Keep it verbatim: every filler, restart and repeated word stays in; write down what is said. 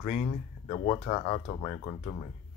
Drain the water out of my nkontomire.